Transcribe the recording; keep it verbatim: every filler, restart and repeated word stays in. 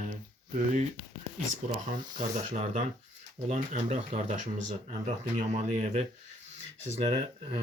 Böyük iz buraxan qardaşlardan olan Əmrah qardaşımızı, Əmrah Dünyamaliyevi sizlərə.